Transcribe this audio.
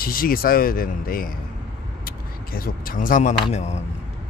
지식이 쌓여야 되는데 계속 장사만 하면.